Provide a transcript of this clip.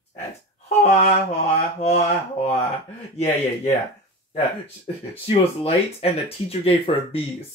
That's ha ha ha ha. Yeah. Yeah, she was late and the teacher gave her a B.